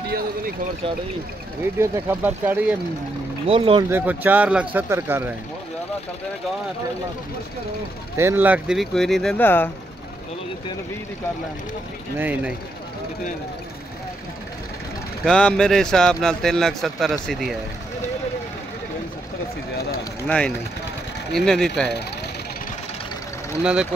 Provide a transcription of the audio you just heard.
Video तो नहीं खबर चढ़ रही। वीडियो ते खबर चढ़ी है। मुल हुण देखो 4,70,000 कर रहे हैं। ज्यादा करते हैं गां 3 लाख। 3 लाख दी भी कोई नहीं देंदा। चलो जी 3.20 दी कर लैन। नहीं नहीं। कितने? गां मेरे हिसाब नाल 3,70,000-80 दी है। 3.70 80 ज्यादा। नहीं नहीं, इन्ने दी तो है। उन्हां दे।